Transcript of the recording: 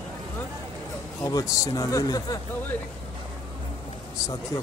Abla Sinandili. Satio.